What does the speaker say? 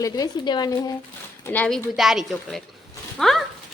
વેચી દેવાની છે અને આ વિભુ તારી ચોકલેટ. હા.